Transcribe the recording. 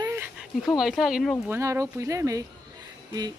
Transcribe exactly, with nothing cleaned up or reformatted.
In khawngaih thlak in rawngbawlna a ropui hle mai. Ih.